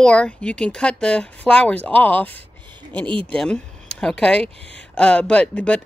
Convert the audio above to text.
Or you can cut the flowers off and eat them, okay? But